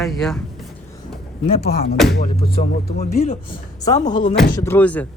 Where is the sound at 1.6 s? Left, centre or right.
Left.